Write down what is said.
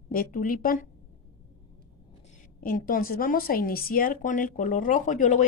De tulipán. Entonces vamos a iniciar con el color rojo. Yo lo voy